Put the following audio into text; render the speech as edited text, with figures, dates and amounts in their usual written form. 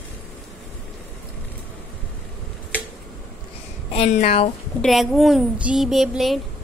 And now Dragoon G Beyblade.